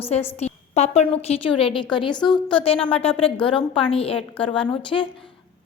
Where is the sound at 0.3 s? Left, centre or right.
Left.